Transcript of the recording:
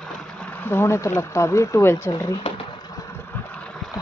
धोने तो लगता भी ट्यूबवेल चल रही।